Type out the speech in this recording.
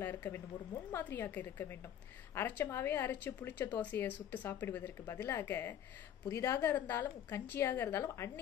இருக்க வேண்டும், ஒரு முன்மாதிரியாக இருக்க வேண்டும். அரைச்சமாவே அரைச்சி புளிச்ச தோசையை சுட்டு சாப்பிடுவதற்கு பதிலாக புதிதாக இருந்தாலும் கஞ்சியாக இருந்தாலும்.